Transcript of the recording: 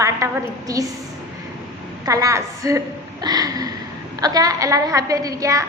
Whatever it is, Kalaas. Okay, എല്ലാവരും happy ആയിട്ടിരിക്കുക.